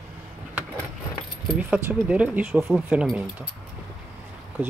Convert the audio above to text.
E vi faccio vedere il suo funzionamento. Così.